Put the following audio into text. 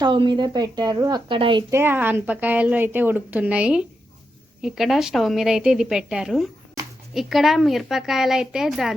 Stove మీద పెట్టారు. అక్కడ అయితే అనపకాయలు అయితే ఉడుకుతున్నాయి. ఇక్కడ స్టవ్ మీద అయితే ఇది పెట్టారు. ఇక్కడ మిరపకాయలు అయితే.